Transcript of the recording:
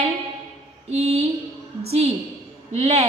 L E G, leg.